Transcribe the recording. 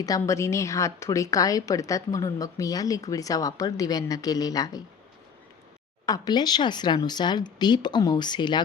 पितांबरीने हात थोडे काळे पडतात, म्हणून मग मी या लिक्विडचा वापर दिव्यांना केलेला आहे. आपल्या शास्त्रानुसार दीप अमावस्येला.